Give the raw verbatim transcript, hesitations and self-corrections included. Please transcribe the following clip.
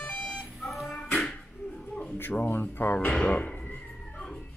Drone powered up.